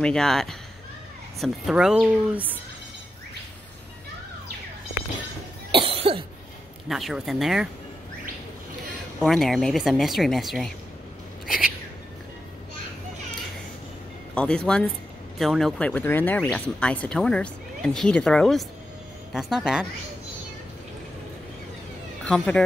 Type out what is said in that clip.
We got some throws. Not sure what's in there. Or in there. Maybe it's a mystery mystery. All these ones, don't know quite what they're in there. We got some isotoners and heated throws. That's not bad. Comforter.